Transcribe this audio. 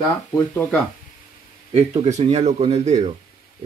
Está puesto acá, esto que señalo con el dedo.